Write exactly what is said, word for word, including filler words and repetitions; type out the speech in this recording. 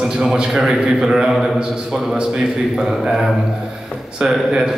Too much Kerry people around, it was just full of Westmeath people. Um, so yeah.